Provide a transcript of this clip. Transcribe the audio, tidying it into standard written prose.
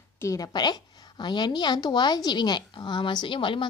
Okey, dapat eh. Yang ni antum wajib ingat. Maksudnya maklum.